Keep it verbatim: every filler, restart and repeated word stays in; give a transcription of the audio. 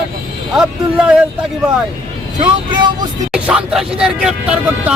আব্দুল্লাহ এল তাকি ভাই। সুপ্রিয় উপস্থিতি, সন্ত্রাসীদের গ্রেফতার করতে।